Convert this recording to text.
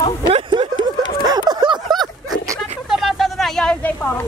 Y'all, it's their fault.